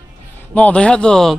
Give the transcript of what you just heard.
No, they had the.